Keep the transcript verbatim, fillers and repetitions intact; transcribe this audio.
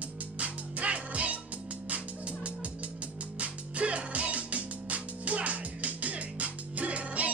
Hey! Yeah! Right! Yeah! Yeah!